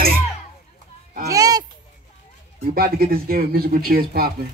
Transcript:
Yes. We about to get this game of musical chairs popping.